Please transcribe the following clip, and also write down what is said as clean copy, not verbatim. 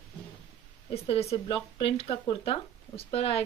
इस तरह से ब्लॉक प्रिंट का कुर्ता उस पर आएगा।